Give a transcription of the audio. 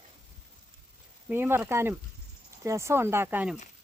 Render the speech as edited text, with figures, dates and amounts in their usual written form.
മീൻ വറക്കാനും രസം ഉണ്ടാക്കാനും.